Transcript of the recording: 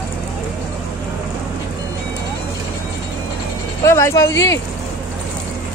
ओ भाई बाबूजी।